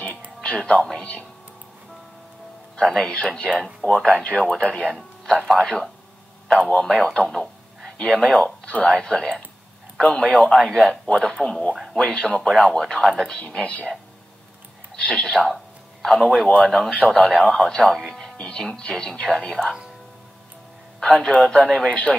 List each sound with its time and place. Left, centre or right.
0.6 s a man's voice: left
2.7 s a man's voice: centre
6.9 s speech: centre
8.5 s a man's voice: left
15.0 s speech: centre
15.3 s a man's voice: centre
21.0 s speech: centre